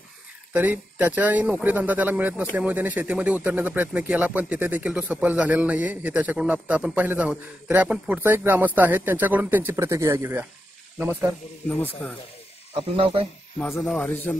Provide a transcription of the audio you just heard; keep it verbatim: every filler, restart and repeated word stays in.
तरी त्याच्याही नोकरी धंदा त्याला मिळत नसल्यामुळे त्याने शेतीमध्ये उतरण्याचा प्रयत्न केला, पण तिथे देखील तो सफल झालेला नाहीये, हे त्याच्याकडून आता आपण पाहिलेच आहोत. तरी आपण पुढचा एक ग्रामस्थ आहेत, त्यांच्याकडून त्यांची प्रतिक्रिया घेऊया. नमस्कार. नमस्कार. आपलं नाव काय? माझं नाव हरिश्चंद्र.